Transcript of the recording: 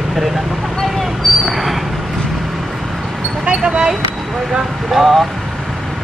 Sakay ka, bay? Oo.